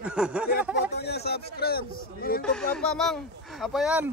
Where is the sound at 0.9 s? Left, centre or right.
Left.